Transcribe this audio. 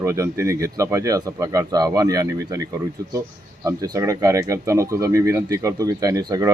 सर्व जनतेने घेतला पाहिजे, असा प्रकारचं आवाहन या निमित्ताने करू इच्छितो. आमचे सगळ्या कार्यकर्त्यांना सुद्धा मी विनंती करतो की त्यांनी सगळं.